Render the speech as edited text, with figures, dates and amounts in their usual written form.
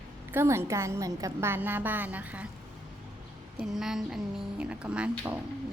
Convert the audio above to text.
ก็เหมือนกันเหมือนกับบานหน้าบ้านนะคะ เป็นม่านอันนี้แล้วก็ม่านโป่ง